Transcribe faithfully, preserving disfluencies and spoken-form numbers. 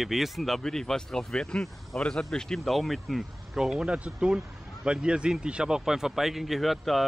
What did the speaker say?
Gewesen, da würde ich was drauf wetten, aber das hat bestimmt auch mit dem Corona zu tun, weil hier sind, ich habe auch beim Vorbeigehen gehört, da.